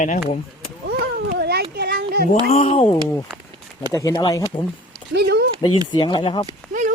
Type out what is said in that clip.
นะครับผม โอ้เรากำลังเดิน ว้าว เราจะเห็นอะไรครับผม ไม่รู้ ได้ยินเสียงอะไรนะครับ ไม่รู้.